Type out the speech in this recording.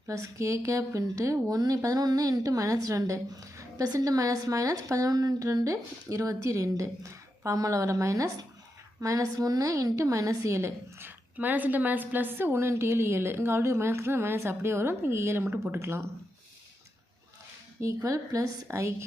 Plus K gap into ஒன்று 11 into minus ரெண்டு. Plus into minus minus, 11 into ரெண்டு 22. Formula வர மைனஸ், minus ஒன்று இன்ட்டு மைனஸ் ஏழு. Minus into minus plus, ஒன்று இன்ட்டு ஏழு ஏழு. இங்கே already minus, minus அப்படியே வரும். இங்கே ஏழு மட்டும் போட்டுக்கலாம். Equal plus I.